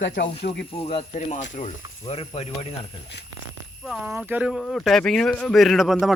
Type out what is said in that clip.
ചവിട്ടി നോക്കി പോവുക, അത്രയും മാത്രമേ ഉള്ളൂ. വേറെ പരിപാടി നടക്കില്ല. ഇപ്പോൾ ആൾക്കാർ ടാപ്പിങ്ങിന് വരുന്നുണ്ട്. അപ്പോൾ എന്താ?